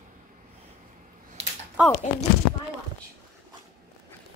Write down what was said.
Oh, and this is my watch.